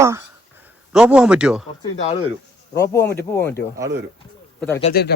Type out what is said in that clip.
Rope പോകാൻ പറ്റുമോ? കുറച്ച് കഴിഞ്ഞിട്ട് ആള് വരും. റോപ്പ് പോകാൻ പറ്റുമോ? പോകാൻ പറ്റുമോ? ആള് വരും. ഇപ്പൊ തൽക്കാലത്തേക്ക്.